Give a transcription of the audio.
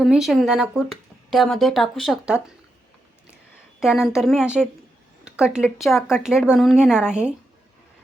तुम्ही शेंगदाणा कूट त्यामध्ये टाकू शकतात. त्यानंतर मी असे कटलेट बनवून घेणार आहे.